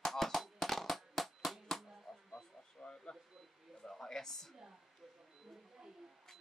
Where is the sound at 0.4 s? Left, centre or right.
Centre.